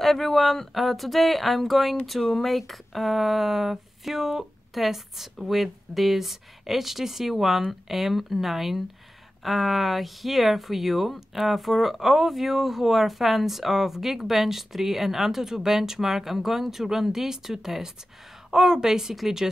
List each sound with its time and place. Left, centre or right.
0.0 s a woman's voice: centre